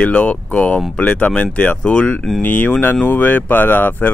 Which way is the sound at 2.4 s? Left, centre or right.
Left.